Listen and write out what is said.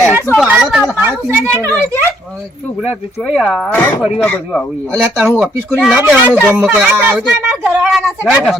એટલું તો હાલો તમે હા પીવી છે. શું ગુલાબ ચોઈ આ કર્યું આ બધું આવું યાર. અલ્યા તાર હું ઓફિસ ખોલી ના બેહવાનું ગામમાં કોઈ આ આવે તો. મારા ઘરવાળાના છે. ના.